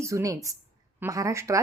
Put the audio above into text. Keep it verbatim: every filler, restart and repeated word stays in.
जुनेच. महाराष्ट्रात.